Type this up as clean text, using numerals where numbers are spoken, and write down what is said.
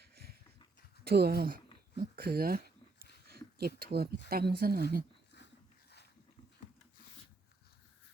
ถั่ว มะเขือ เก็บถั่วไปตำซะหน่อย